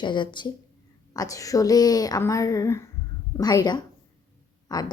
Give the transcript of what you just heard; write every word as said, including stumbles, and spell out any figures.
সাজাচ্ছি। আসলে আমার ভাইরা আর।